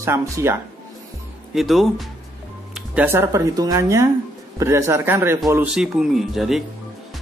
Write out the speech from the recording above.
Syamsiah. Itu dasar perhitungannya berdasarkan revolusi bumi. Jadi